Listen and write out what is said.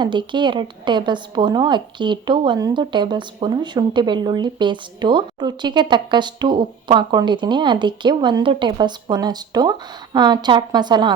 ಅದಕ್ಕೆ 2 table spoon ಅಕ್ಕಿ ಹಿಟ್ಟು, 1 ಟೇಬಲ್ ಸ್ಪೂನು ಶುಂಠಿ ಬೆಳ್ಳುಳ್ಳಿ ಪೇಸ್ಟು, ರುಚಿಗೆ ತಕ್ಕಷ್ಟು ಉಪ್ಪು ಹಾಕ್ಕೊಂಡಿದ್ದೀನಿ. ಅದಕ್ಕೆ 1 ಟೇಬಲ್ ಸ್ಪೂನಷ್ಟು ಚಾಟ್ ಮಸಾಲ.